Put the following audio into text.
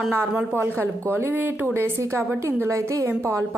Normal పాలు కలుపుకోవాలి. ఇవి 2 డేస్ కాబట్టి ఇందులో అయితే ఏం పాలు.